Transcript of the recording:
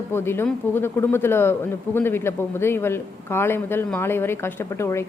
போதிலும் புகுந்த குடும்பத்தில், அந்த புகுந்த வீட்டில் போகும்போது இவள் காலை முதல் மாலை வரை கஷ்டப்பட்டு உழைக்க.